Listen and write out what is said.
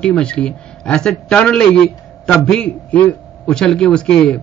मछली है, ऐसे टर्न लेगी तब भी ये उछल के उसके।